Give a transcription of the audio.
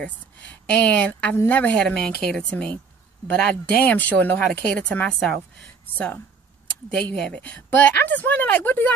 And I've never had a man cater to me. But I damn sure know how to cater to myself. So, there you have it. But I'm just wondering, like, what do y'all